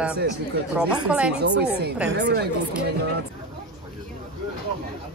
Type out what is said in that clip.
Probam kolenicu, prenosim.